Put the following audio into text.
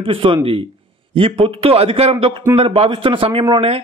కనిపిస్తోంది. ఈ పొత్తుతో అధికారం దక్కుతుందని భావిస్తున్న సమయంలోనే